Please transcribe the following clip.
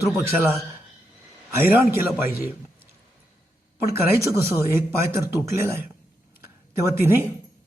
पक्षाला हैराण केलं पाहिजे. पण करायचं कसं? एक पाय तर तुटलेला आहे. तेव्हा तिने